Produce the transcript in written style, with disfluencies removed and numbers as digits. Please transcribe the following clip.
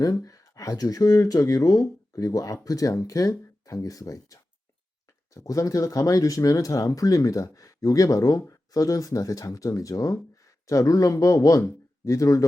아주 효율적으로 그리고 아프지 않게 당길 수가 있죠. 자, 그 상태에서 가만히 두시면 잘 안 풀립니다. 요게 바로 surgeon's knot의 장점이죠. 자, rule number 1. Needle holder.